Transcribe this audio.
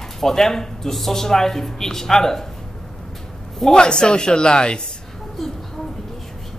For them to socialize with each other. What socialize? How do they socialize?